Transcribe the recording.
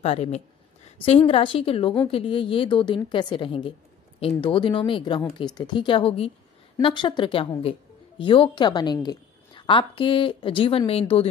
बारे में। सिंह राशि के लोगों के लिए ये 2 दिन कैसे रहेंगे, इन 2 दिनों में ग्रहों की स्थिति क्या होगी, नक्षत्र क्या होंगे, योग क्या बनेंगे, आपके जीवन में इन 2 दिनों।